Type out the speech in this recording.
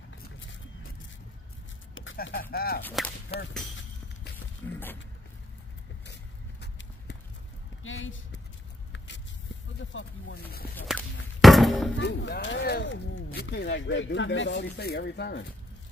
Perfect. Gage, what the fuck you want to eat for supper tonight? Dude, you can't ask that dude. That's all he say every time.